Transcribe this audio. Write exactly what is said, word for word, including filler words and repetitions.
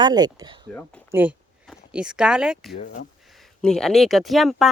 Garlic. Yeah. นี่ is garlic. Yeah. นี่ อันนี้กระเทียมป่า